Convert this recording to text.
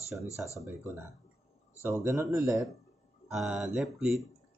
Isasabay ko na. So, ganun ulit. Left click.